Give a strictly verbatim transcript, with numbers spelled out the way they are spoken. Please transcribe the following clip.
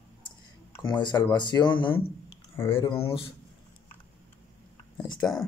Como de salvación, ¿no? A ver, vamos. Ahí está.